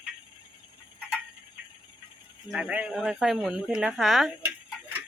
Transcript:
ค่อยๆหมุนขึ้นนะคะ